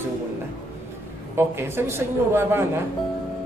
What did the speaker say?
Bwonna. Ok, nsanyuse nnyo olw'abaana.